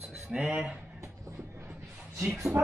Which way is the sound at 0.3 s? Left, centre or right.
Centre.